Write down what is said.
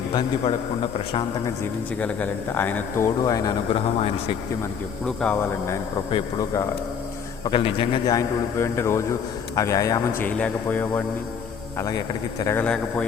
ఇబ్బంది పడకుండా ప్రశాంతంగా జీవించగలగాలంటే ఆయన తోడు, ఆయన అనుగ్రహం, ఆయన శక్తి మనకి ఎప్పుడూ కావాలండి. ఆయన కృప ఎప్పుడూ కావాలి. ఒకవేళ నిజంగా జాయింట్ ఊడిపోయి ఉంటే రోజు ఆ వ్యాయామం చేయలేకపోయేవాడిని, అలాగే ఎక్కడికి తిరగలేకపోయే.